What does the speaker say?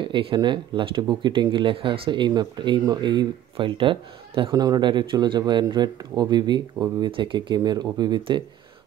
এখানে লাস্টে বুকিটিঙ্গি লেখা আছে, এই ম্যাপটা, এই ফাইলটা। তো এখন আমরা ডাইরেক্ট চলে যাব অ্যান্ড্রয়েড ওবিবি থেকে গেমের ওবিবিতে।